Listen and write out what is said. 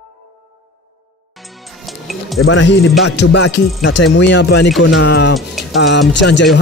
E bana, hii ni back to back na time hii hapa niko na Mchanja.